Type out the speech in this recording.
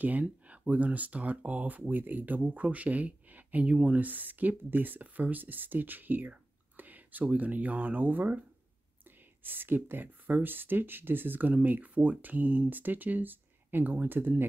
Again, we're going to start off with a double crochet, and you want to skip this first stitch here. So we're going to yarn over, skip that first stitch. This is going to make 14 stitches and go into the next.